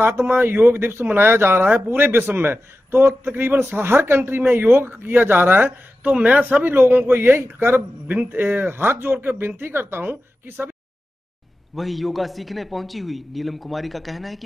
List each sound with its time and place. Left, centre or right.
0.3 s a man's voice: right
11.7 s a man's voice: centre